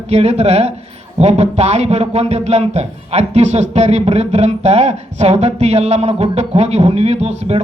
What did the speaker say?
ಕೇಳಿದ್ರ ಒಬ್ಬ ತಾಯಿ ಬೇಡ್ಕೊಂಡಿದ್ಲಂತ, ಅತ್ತಿ ಸೊಸ್ತ್ಯಾರ ಇಬ್ರು ಇದ್ರಂತ. ಸೌದತ್ತಿ ಎಲ್ಲಮ್ಮನ ಗುಡ್ಡಕ್ಕೆ ಹೋಗಿ ಹುಣ್ಣಿಮೆ ದೋಸ.